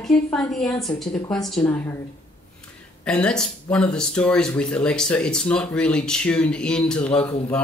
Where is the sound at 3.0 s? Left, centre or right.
Centre.